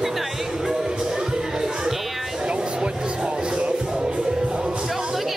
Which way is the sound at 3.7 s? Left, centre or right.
Right.